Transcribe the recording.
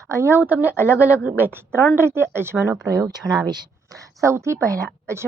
અહીંયા હું તમને અલગ અલગ 2થી 3 રીતે અજમાનો પ્રયોગ જણાવીશ. સૌથી પહેલાં.